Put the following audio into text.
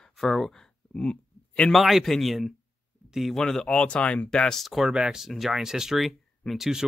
For, in my opinion, the one of the all-time best quarterbacks in Giants history. I mean, 2 Super